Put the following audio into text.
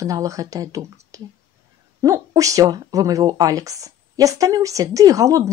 Гнала гэтыя думкі. «Ну, усё, — вымавіў Алекс. — Я стаміўся, ды і галодны.